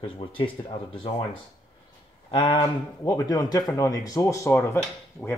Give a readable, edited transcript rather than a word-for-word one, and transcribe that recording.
because we've tested other designs. What we're doing different on the exhaust side of it, we have